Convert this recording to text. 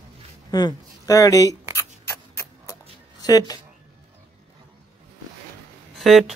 Ready. Sit. Sit.